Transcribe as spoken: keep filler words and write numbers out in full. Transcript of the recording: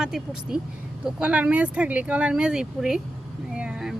হাতে পড়ছি। তো কলার মেজ থাকলে কলার মেজই পুড়ে।